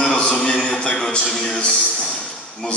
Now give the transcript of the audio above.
Rozumienie tego, czym jest muzyka.